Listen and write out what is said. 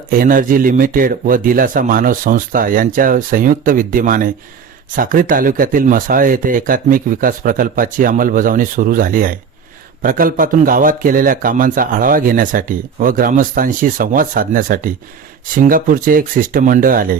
Energy limited व दिलासा मानव संस्था यांच्या संयुक्त विद्यमाने साक्री तालुक्यातील म्हसाळे येथे एकात्मिक विकास प्रकल्पाची अंमलबजावणी सुरू झाली आहे. प्रकल्पातून गावात केलेल्या कामांचा आढावा घेण्यासाठी व ग्रामस्थांशी संवाद साधण्यासाठी सिंगापूरचे एक शिष्टमंडळ आले.